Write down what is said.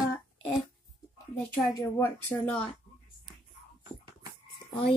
If the charger works or not. All you